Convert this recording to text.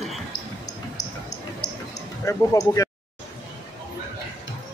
Bupa.